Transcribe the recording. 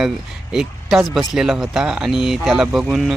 एकटाच बसलेला होता आणि त्याला बघून.